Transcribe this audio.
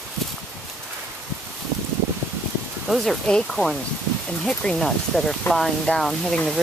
Those are acorns and hickory nuts that are flying down, hitting the